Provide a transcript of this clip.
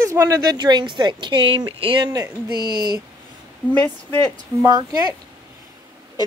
This is one of the drinks that came in the Misfit Market.